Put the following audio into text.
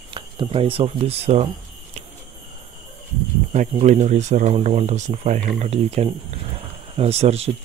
The price of this vacuum cleaner is around 1500. You can search it.